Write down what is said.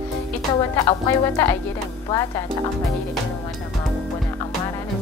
Ita wata, akwai wata a gidan ba ta ta'ammali da irin wannan magunguna, amma ranar.